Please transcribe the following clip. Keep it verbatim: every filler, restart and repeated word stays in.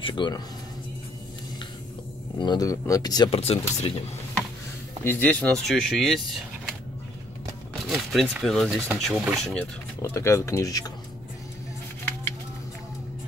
Говоря. Надо на пятьдесят процентов в среднем. И здесь у нас что еще есть? Ну, в принципе, у нас здесь ничего больше нет. Вот такая вот книжечка.